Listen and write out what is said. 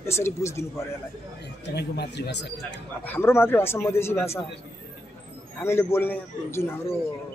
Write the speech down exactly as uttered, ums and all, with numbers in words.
यसरी बुझिदिनु पर्यो यसलाई। तपाईँको मातृभाषा? अब हाम्रो मातृभाषा मधेसी भाषा हो। हामीले बोल्ने जुन हाम्रो।